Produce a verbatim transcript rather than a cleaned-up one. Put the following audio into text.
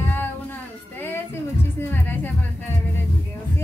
Cada uno de ustedes y muchísimas gracias por entrar a ver el video.